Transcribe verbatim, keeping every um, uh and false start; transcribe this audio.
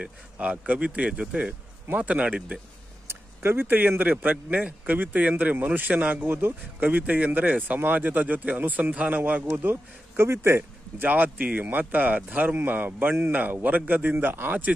ಆ ಕವಿತೆಯ ಜೊತೆ ಮಾತನಾಡಿದ್ದೆ. ಕವಿತೆ ಎಂದರೆ ಪ್ರಜ್ಞೆ, ಕವಿತೆ ಎಂದರೆ ಮನುಷ್ಯನಾಗುವುದು, ಕವಿತೆ ಎಂದರೆ ಸಮಾಜದ ಜೊತೆ ಅನುಸಂಧಾನವಾಗುವುದು. ಕವಿತೆ ಜಾತಿ, ಮತ, ಧರ್ಮ, ಬಣ್ಣ, ವರ್ಗದಿಂದ ಆಚೆ.